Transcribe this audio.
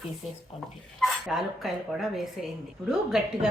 తీసేసుకోండి. యాలుక్కాయలు కూడా వేసేయండి. ఇప్పుడు గట్టిగా.